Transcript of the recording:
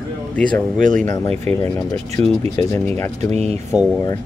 These are really not my favorite numbers. 2, because then you got 3, 4.